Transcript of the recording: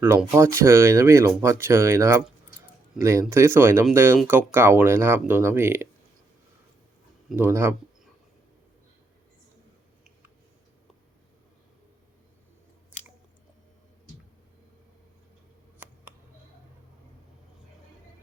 หลวงพ่อเชยนะพี่หลวงพ่อเชยนะครับ เหรียญสวยๆเดิมๆเก่าๆเลยนะครับ ดูนะพี่ ดูนะครับ